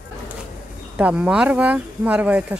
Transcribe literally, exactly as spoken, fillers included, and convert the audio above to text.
Там Марва. Марва это